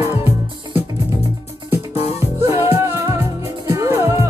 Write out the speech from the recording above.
Oh.